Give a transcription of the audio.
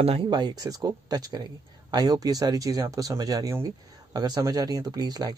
ना ही Y axis को touch करेगी। I hope ये सारी चीज़ें आपको समझ आ रही होंगी। अगर समझ आ रही हैं तो प्लीज़ लाइक।